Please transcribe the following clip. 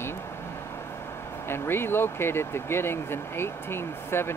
And relocated to Giddings in 1870.